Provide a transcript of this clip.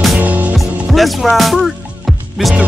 That's right. Mr.